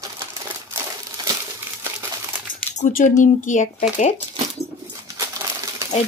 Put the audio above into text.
কুচো নিমকি এক প্যাকেট।